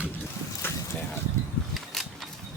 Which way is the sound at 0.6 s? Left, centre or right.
Left.